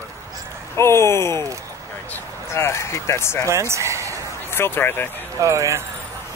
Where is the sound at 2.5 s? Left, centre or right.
Left.